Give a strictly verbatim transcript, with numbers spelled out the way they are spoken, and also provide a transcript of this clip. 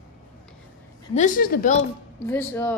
And this is the Bell Vista.